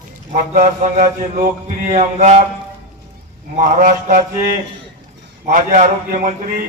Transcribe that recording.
मतदारसंघाचे लोकप्रिय आमदार, महाराष्ट्राचे माजी आरोग्यमंत्री.